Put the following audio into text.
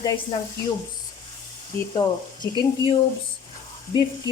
Guys, ng cubes. Dito, chicken cubes, beef.